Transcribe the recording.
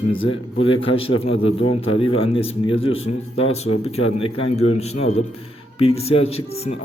Buraya karşı tarafın adı, doğum tarihi ve anne ismini yazıyorsunuz. Daha sonra bu kağıdın ekran görüntüsünü alıp bilgisayar çıktısını